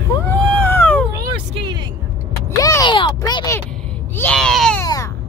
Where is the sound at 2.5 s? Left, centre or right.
Centre.